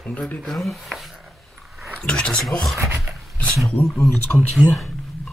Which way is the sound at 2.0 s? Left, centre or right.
Centre.